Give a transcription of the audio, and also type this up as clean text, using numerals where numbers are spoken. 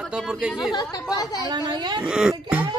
Todo porque sí. No sos capaz de A la Nayeli.